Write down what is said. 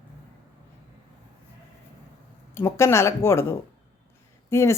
ముక్క నలగకూడదు. దీని.